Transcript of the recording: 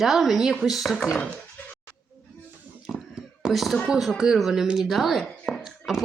Дали мені якусь сокиру. Ось таку сокиру вони мені дали. А